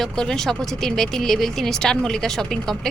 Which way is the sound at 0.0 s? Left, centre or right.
Centre.